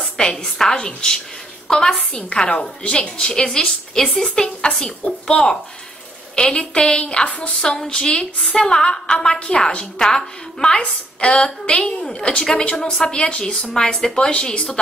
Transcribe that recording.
Peles, tá, gente? Como assim, Carol? Gente, existem, assim, o pó, ele tem a função de selar a maquiagem, tá? Mas antigamente eu não sabia disso, mas depois de estudar